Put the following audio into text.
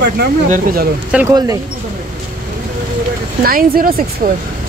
इधर से चलो। चल खोल दे। 9064।